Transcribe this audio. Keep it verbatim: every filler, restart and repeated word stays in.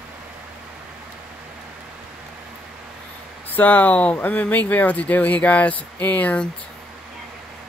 So, I'm gonna make video to do here, guys, and.